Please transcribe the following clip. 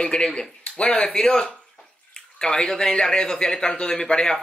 Increíble. Bueno, deciros que abajito tenéis las redes sociales tanto de mi pareja.